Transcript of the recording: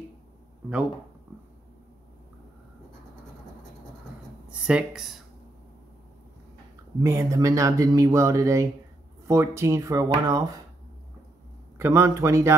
Nope. 6. Man, the Minob did me well today. 14 for a one-off. Come on, $20.